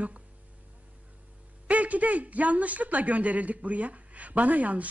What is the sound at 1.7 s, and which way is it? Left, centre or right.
A man's voice, right.